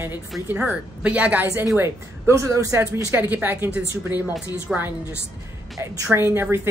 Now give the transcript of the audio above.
And it freaking hurt. But yeah, guys, anyway, those are those sets. We just got to get back into the Supinated Maltese grind and just train everything.